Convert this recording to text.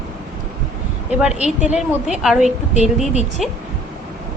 এবার এই তেলের মধ্যে আরও একটু তেল দিয়ে দিচ্ছি।